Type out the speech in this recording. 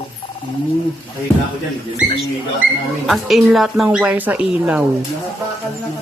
Nakahiga ako dyan. Diyan yung higaan namin. As in, lahat ng wire sa ilaw.